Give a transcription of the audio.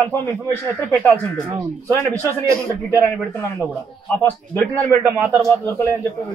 Confirm information అయితే పెట్టాల్సి ఉంటుంది. సో ఆయన విశ్వసనీయత ఉంటుంది ట్విట్టర్ అని పెడుతున్నాను కూడా. ఆ ఫస్ట్ దొరికిందని పెట్టడం, ఆ తర్వాత దొరకలేదని చెప్పి.